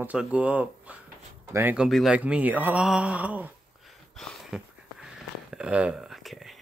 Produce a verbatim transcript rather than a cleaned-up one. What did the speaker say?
Once I grow up, they ain't gonna be like me. Oh. uh, okay.